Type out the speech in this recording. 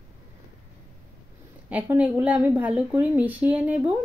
এখন এগুলো আমি ভালো করে মিশিয়ে নেব।